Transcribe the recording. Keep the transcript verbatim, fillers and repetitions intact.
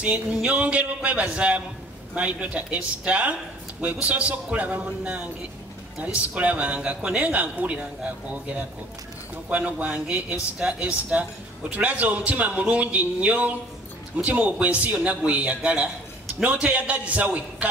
Nyongera okwebaza my daughter Esther, gwe gusoose okukulaba munnange, nali sikulabangako naye nga nkuwulira ng'akwogerako. Mukwano gwange Esther, Esther otulaze omutima mulungi nnyo, omutima ogwo ensi yonna gweyagala n'oteyagaliza wekka.